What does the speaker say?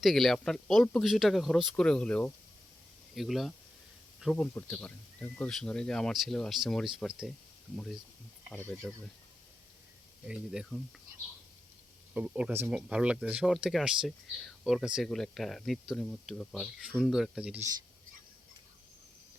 গেলে আপনার অল্প কিছু টাকা খরচ করে হলেও এগুলা রোপণ করতে পারেন। দেখুন কত সুন্দর। এই যে আমার ছেলেও আসছে মরিচ পাড়তে, মরিচ পারবে ধরবে। এই যে দেখুন, ওর কাছে ভালো লাগতেছে, শহর থেকে আসছে, ওর কাছে এগুলো একটা নিত্য নৈমিত্য ব্যাপার, সুন্দর একটা জিনিস।